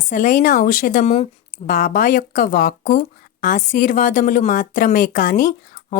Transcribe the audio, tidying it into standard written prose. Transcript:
అసలైన ఔషధము బాబా యొక్క వాక్కు, ఆశీర్వాదములు మాత్రమే కానీ.